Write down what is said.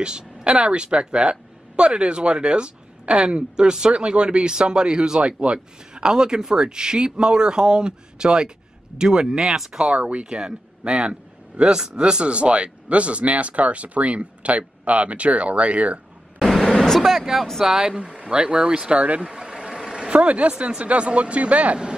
And I respect that, but it is what it is. And there's certainly going to be somebody who's like, look, I'm looking for a cheap motorhome to like do a NASCAR weekend. Man, this is NASCAR Supreme type material right here. So back outside, right where we started. From a distance, it doesn't look too bad.